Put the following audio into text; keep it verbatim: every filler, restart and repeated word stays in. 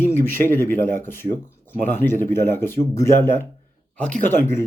Gibi şeyle de bir alakası yok. Kumarhaneyle de bir alakası yok. Gülerler. Hakikaten gülün.